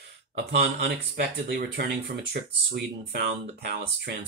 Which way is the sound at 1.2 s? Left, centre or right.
Right.